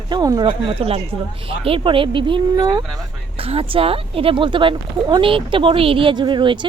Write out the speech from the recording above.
একটা অন্যরকম মতো লাগছিল। এরপরে বিভিন্ন খাঁচা, এটা বলতে পারেন খুব অনেকটা বড় এরিয়া জুড়ে রয়েছে।